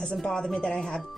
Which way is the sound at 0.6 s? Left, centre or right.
Left.